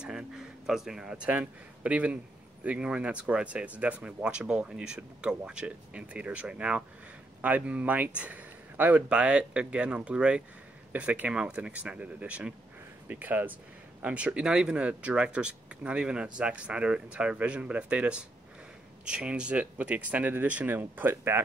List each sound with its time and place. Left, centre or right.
0.0 s speech: centre; by 21.4 s right